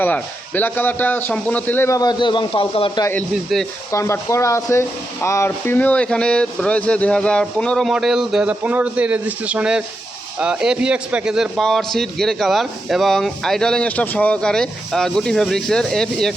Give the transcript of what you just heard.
Colour. Black কালারটা সম্পূর্ণ তেলে ব্যবহৃত এবং পার্ল কালারটা এলপিজিতে কনভার্ট করা আছে। আর প্রিমিও এখানে রয়েছে 2015 মডেল, 2015-তে রেজিস্ট্রেশনের এফইএক্স প্যাকেজের পাওয়ার seat, grey colour এবং আইডলিং স্টপ সহকারে গুটি ফেব্রিক্সের এফইএক্স।